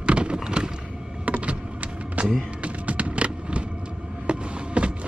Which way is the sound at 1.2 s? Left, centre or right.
Right.